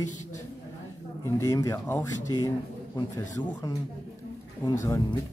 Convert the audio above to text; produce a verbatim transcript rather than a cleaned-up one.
Indem wir aufstehen und versuchen, unseren Mitmenschen